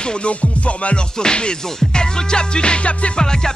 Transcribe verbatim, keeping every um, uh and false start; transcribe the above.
Non conforme à leur sauce maison. Être capturé, capté par la cap.